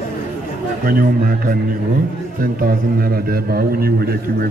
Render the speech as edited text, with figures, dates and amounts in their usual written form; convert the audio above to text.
Gonye ụmụaka nni o 10,000 naira dị ebe a, ọ wụ na iwere ka iwe.